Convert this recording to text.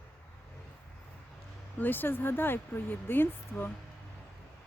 Лише згадай про єдинство.